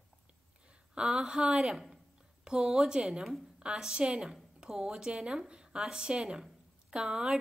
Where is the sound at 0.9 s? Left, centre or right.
Centre.